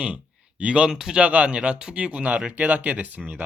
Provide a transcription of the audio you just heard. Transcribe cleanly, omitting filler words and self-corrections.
이건 투자가 아니라 투기구나를 깨닫게 됐습니다.